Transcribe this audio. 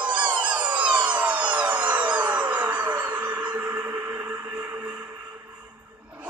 (no speech)